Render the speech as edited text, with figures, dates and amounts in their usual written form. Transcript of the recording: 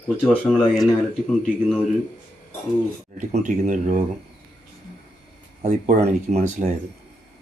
കുറച്ച് വർഷങ്ങളായി എന്നെ അലട്ടിക്കൊണ്ടിരിക്കുന്ന ഒരു രോഗം അതിപ്പോഴാണ് എനിക്ക് മനസ്സിലായത്.